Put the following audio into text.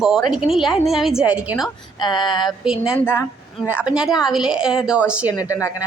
ബോറടിക്കണില്ല എന്ന് ഞാൻ വിചാരിക്കണു. പിന്നെന്താ, അപ്പം ഞാൻ രാവിലെ ദോശയാണ് കേട്ടോ ഉണ്ടാക്കണേ.